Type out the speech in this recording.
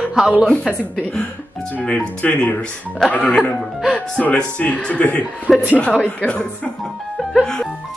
How long has it been? It's been maybe 20 years. I don't remember. So let's see today. Let's see how it goes.